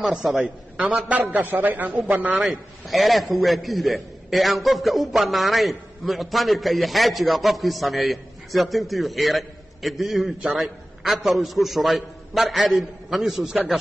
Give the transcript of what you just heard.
Marsaday ama dhar gashaday aan u bannaanayn, waxyaalaha fawaakihda ee aan qofka u bannaanayn muctamirka iyo xaajiga qofkii sameeya, sida tintiiu xiiray, cidiyihuu jaray, cataruu isku shubay, dhar caadi qamiisu iska.